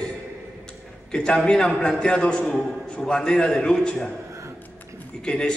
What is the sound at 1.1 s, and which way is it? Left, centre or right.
A man's voice, centre.